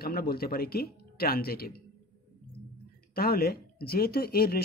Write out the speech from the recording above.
আমরা বলতে পারি কি ট্রানজিটিভ। তাহলে যেহেতু এই